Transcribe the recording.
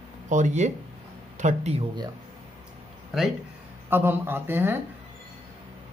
और ये 30 हो गया, राइट। अब हम आते हैं।